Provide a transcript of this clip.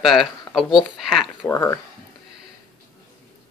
A wolf hat for her.